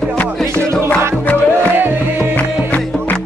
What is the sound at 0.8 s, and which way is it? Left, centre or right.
Music, left.